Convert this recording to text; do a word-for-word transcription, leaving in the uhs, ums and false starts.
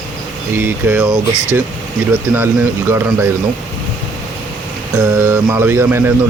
ഈ ഓഗസ്റ്റ് ഇരുപത്തിനാലിന് ഉദ്ഘാടനം ഉണ്ടായിരുന്നു. മാളവിക മേനോൻ.